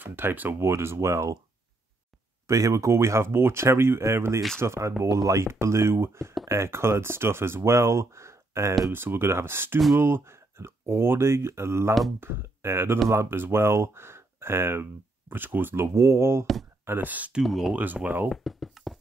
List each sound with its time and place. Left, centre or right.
0.0 s speech: right
0.6 s speech: right
2.4 s speech: right
4.6 s speech: right
8.9 s speech: right
12.2 s speech: right
16.8 s speech: right
17.4 s speech: centre
18.3 s a sound: centre